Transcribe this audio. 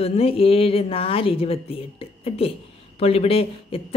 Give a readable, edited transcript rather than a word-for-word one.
1 7 4 28 കേട്ടേ. അപ്പോൾ ഇവിടെ എത്ര?